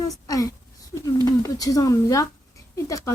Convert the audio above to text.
아니, 죄송합니다. 이때까지.